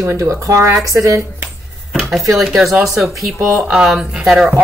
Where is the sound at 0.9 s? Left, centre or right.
Right.